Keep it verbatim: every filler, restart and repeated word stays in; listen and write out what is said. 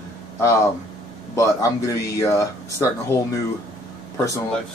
Um, but I'm gonna be uh, starting a whole new personal